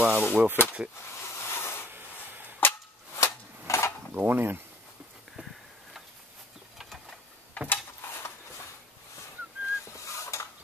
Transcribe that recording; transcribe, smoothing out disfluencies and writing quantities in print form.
But we'll fix it. Going in.